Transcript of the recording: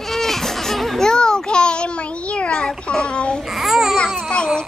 You're okay, my you're okay.